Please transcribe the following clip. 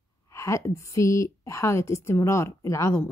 في حالة استمرار العظم.